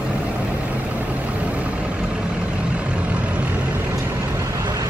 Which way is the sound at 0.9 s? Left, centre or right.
Centre.